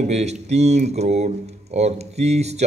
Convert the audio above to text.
बेश 3 करोड़ और 30।